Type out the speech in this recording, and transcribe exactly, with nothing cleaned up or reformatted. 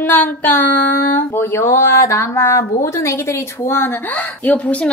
장난감, 뭐 여아, 남아 모든 애기들이 좋아하는 이거 보시면.